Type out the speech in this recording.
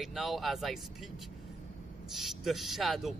Now, as I speak, the shadow.